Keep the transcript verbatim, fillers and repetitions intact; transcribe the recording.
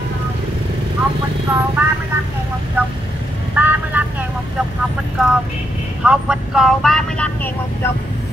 Hột vịt cồ ba mươi lăm ngàn một chục, ba mươi lăm ngàn một chục hột vịt cồ. Hột vịt cồ ba mươi lăm ngàn một chục.